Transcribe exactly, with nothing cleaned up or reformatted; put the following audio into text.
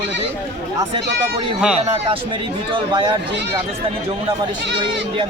আছে Totapuri, Haryana, Kashmiri, beetle, buyer, zinc, Rajasthani, Jamunapari, Sirohi, Indian.